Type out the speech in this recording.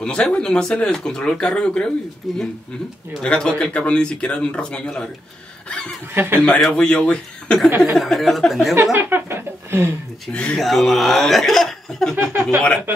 Pues no sé, güey, nomás se le descontroló el carro, yo creo. Y Deja todo aquel cabrón ni siquiera un rasguño a la verga. El Mario fui yo, güey. Cállate la verga los pendejos, ¿no? Chingada madre. Ahora.